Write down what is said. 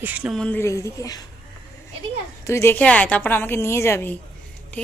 কৃষ্ণ মন্দির এইদিকে, তুই দেখে আয়, তারপর আমাকে নিয়ে যাবি, ঠিক।